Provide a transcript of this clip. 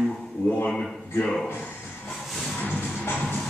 1, go.